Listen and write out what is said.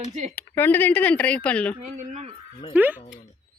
రెండు తింటుందంట రేగి పండ్లు. నేను తిన్నాను.